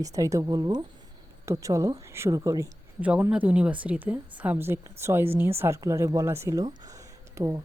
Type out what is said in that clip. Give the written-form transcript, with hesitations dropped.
বিস্তারিত বলবো। তো চলো শুরু করি। জগন্নাথ ইউনিভার্সিটিতে সাবজেক্ট চয়েস নিয়ে সার্কুলারে বলা ছিল। তো।